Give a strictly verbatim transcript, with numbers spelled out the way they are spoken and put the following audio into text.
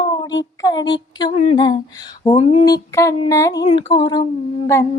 ഓടിക്കളിക്കുന്ന ഉണ്ണിക്കണ്ണനിൻ കുറുമ്പൻ.